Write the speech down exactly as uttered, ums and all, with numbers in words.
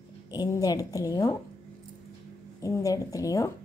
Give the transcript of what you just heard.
இந்த இடத்துலையும் இந்த இடத்துலையும்.